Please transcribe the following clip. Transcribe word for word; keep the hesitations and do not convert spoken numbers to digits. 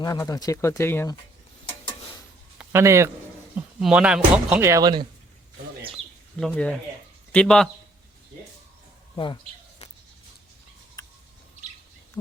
งานเราต้องเช็คก็เช็คยัง อันนี้ หมอน้ำของของแอร์วะนี่ ลมแอร์ติดบ่ ว่า